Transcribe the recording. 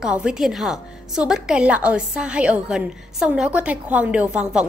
Cáo với thiên hạ, dù bất kể là ở xa hay ở gần, giọng nói của Thạch Hoàng đều vang vọng.